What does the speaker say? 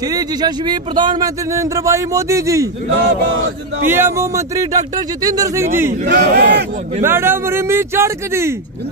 श्री यशस्वी प्रधानमंत्री नरेंद्र भाई मोदी जी, पीएमओ मंत्री डॉक्टर जितेंद्र सिंह जी, मैडम रिमी चाड़क जी।